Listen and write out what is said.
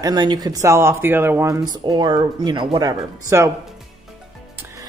And then you could sell off the other ones or, you know, whatever. So.